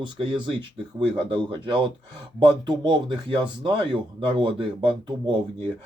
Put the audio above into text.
Русскоязычных вигадали. Хоча от бантумовних я знаю, народи бантумовні.